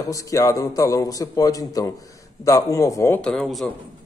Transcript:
Rosqueada no talão. Você pode então dar uma volta, né? Usa